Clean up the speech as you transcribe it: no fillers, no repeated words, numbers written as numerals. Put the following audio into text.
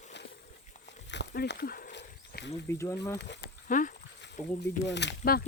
Aray ko. Huwag mo videoan, ma. Ha? Huwag mo videoan. Bakit?